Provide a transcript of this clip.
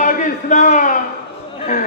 Krishna.